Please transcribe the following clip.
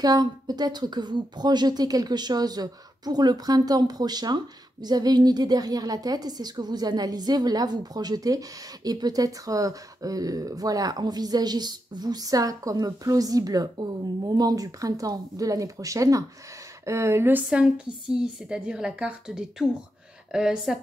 cas, peut-être que vous projetez quelque chose pour le printemps prochain. Vous avez une idée derrière la tête, c'est ce que vous analysez, là vous projetez et peut-être, voilà, envisagez-vous ça comme plausible au moment du printemps de l'année prochaine. Le 5 ici, c'est-à-dire la carte des tours, ça